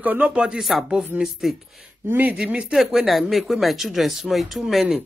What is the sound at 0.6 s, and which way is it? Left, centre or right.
Speech, centre.